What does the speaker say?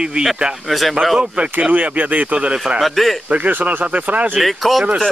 Vita, ma non perché lui abbia detto delle frasi, perché sono state frasi. Le Comte.